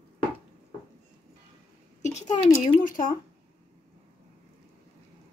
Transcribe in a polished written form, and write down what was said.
2 tane yumurta.